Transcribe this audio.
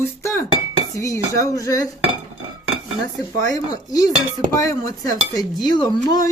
Капуста свіжа вже насипаємо і засипаємо це все діло.